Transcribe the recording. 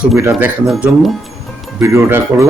ছবিটা দেখানোর জন্য ভিডিওটা করলাম।